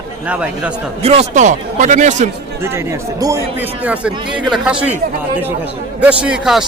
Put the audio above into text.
না ভাই, গৃহস্থ। গৃহস্থ। কয়টা নিয়ে আসছেন? দুইটাই নিয়ে আসছে। দুই পিস নিয়ে আসছেন। কি এগুলো খাসি? হ্যাঁ, দেশি খাসি। দেশি খাসি।